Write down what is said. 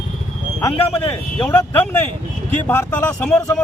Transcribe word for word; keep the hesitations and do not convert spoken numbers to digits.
अंगामध्ये एवढा दम नाही की भारताला समोर समोर.